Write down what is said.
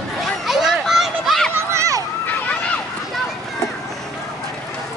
Anh Long ơi, Long ơi.